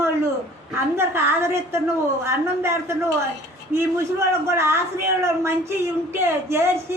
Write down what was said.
వాళ్ళు అందరికి ఆదరిస్తున్నావు, అన్నం పెడుతున్నావు. ఈ ముసలి వాళ్ళకి కూడా ఆశ్రయంలో మంచి ఉంటే చేర్చి.